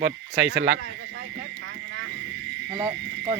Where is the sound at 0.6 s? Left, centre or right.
Right.